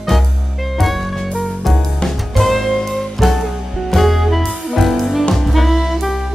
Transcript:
(no speech)